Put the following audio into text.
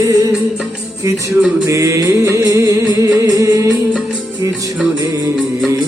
কিছু নেই, কিছু নেই।